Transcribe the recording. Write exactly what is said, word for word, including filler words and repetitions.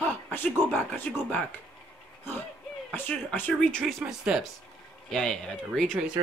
Oh, I should go back. I should go back. I should I should retrace my steps. Yeah, yeah, yeah. To retrace your